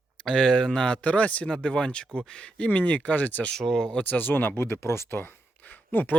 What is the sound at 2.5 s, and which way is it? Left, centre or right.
Speech, left.